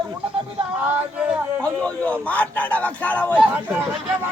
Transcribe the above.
உன்னை நம்பிதான். ஐயோ ஐயோ, மாட்டாடா வக்கால போய்.